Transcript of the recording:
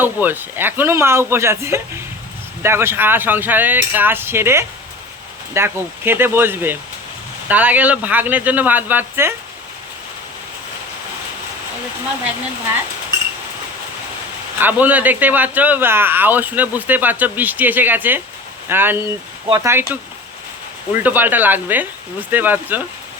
উপোস, এখনো মা উপোস আছে। দেখো সারা সংসারের কাজ সেরে দেখো খেতে বসবে, তার আগে হলো ভাগ্নের জন্য ভাত বাড়ছে। এই যে তোমার ভাগ্নের ভাত। আর বন্ধুরা দেখতেই পাচ্ছ, আওয়াজ শুনে বুঝতেই পারছো বৃষ্টি এসে গেছে। আর কথা একটু উল্টো পাল্টা লাগবে, বুঝতেই পারছো।